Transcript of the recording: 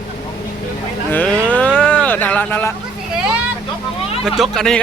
เออ นั่นละ นั่นละ กระจกอันนี้